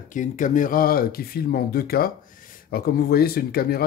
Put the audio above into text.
Qui est une caméra qui filme en 2K. Alors comme vous voyez, c'est une caméra